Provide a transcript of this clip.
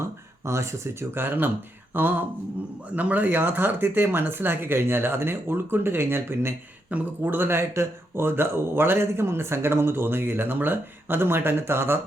ആശ്വസിച്ചു. കാരണം നമ്മൾ യാഥാർത്ഥ്യത്തെ മനസ്സിലാക്കി കഴിഞ്ഞാൽ, അതിനെ ഉൾക്കൊണ്ട് കഴിഞ്ഞാൽ പിന്നെ നമുക്ക് കൂടുതലായിട്ട് വളരെയധികം അങ്ങ് സങ്കടമങ്ങ് തോന്നുകയില്ല. നമ്മൾ അതുമായിട്ട് അങ്ങ്.